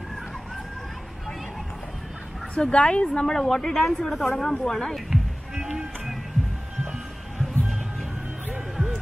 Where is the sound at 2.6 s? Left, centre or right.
Left.